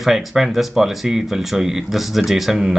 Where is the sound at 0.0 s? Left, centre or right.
Centre.